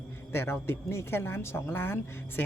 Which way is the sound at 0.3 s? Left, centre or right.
Left.